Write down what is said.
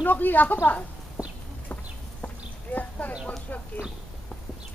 Nog hier, ja, maar. Ja, kan ik wel.